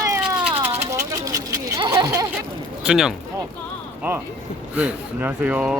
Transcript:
준영. 아, 네, 안녕하세요.